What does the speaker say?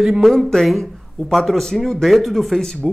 Ele mantém o patrocínio dentro do Facebook.